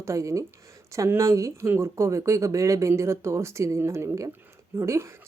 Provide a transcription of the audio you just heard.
ಇದ್ದೀನಿ. ಚೆನ್ನಾಗಿ ಹಿಂಗೆ ಹುರ್ಕೋಬೇಕು. ಈಗ ಬೇಳೆ ಬೆಂದಿರೋದು ತೋರಿಸ್ತೀನಿ ನಾನು ನಿಮಗೆ ನೋಡಿ.